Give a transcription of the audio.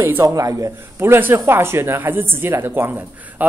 终来源，不论是化学能还是直接来的光能。